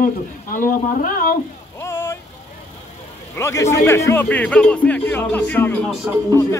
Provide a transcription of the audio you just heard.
Alô, Amaral. Oi. Blog Super Shop pra você aqui, ó. Salve, salve nossa música.